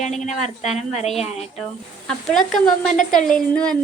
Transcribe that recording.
ഇങ്ങനെ വർത്താനം പറയുകയാണ് കേട്ടോ. അപ്പോഴൊക്കെ ഉമ്മമ്മന്റെ തൊള്ളിയിൽ നിന്ന്.